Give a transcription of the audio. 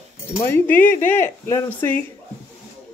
Well, you did that. Let them see.